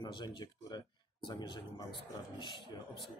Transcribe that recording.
Narzędzie, które w zamierzeniu ma usprawnić obsługę.